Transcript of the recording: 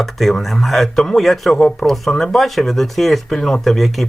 Активним. Тому я цього опросу не бачив, і до цієї спільноти, в якій